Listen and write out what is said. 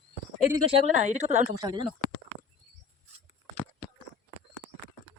এই জিনিসগুলো শেয়ার করলে না এডিট করতে দারুণ সমস্যা হয়ে যায় জানো।